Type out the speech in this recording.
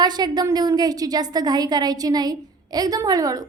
अशी एकदम देऊन घ्यायची, जास्त घाई करायची नाही, एकदम हळूहळू.